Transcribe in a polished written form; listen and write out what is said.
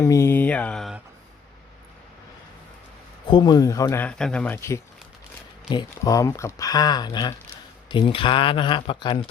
มี คู่มือเขานะฮะท่านสมาชิก นี่พร้อมกับผ้านะฮะ สินค้านะฮะประกัน